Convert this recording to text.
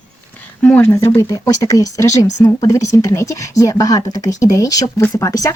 Можна зробити ось такий ось режим сну, подивитись в інтернеті. Є багато таких ідей, щоб висипатися.